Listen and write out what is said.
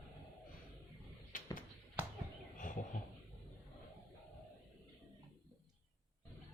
โอ้โห